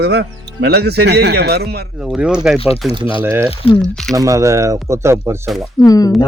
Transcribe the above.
மிளகு செடியே இங்க வருமா? ஒரே ஒரு காய் பழுத்துச்சுனாலே நம்ம அதை கொத்த பறிச்சிடலாம்.